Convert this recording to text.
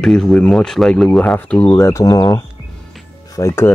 Piece, we much likely will have to do that tomorrow. If I cut